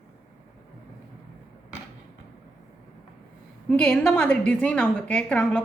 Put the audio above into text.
இங்கே எந்த மாதிரி டிசைன் அவங்க கேட்குறாங்களோ.